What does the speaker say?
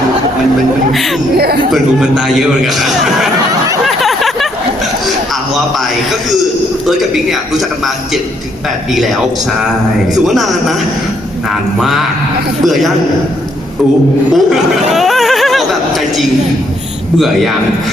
มัน เปิดหูเปิดตาเยอะเหมือนกันนะ อ่ะว่าไปก็คือเอิร์ธกับบิ๊กเนี่ยรู้จักกันมา7-8 ปีแล้ว ใช่ ถือว่านานนะ นานมาก เบื่อยัง อู้ ปุ๊บเอาแบบใจจริง เบื่อยัง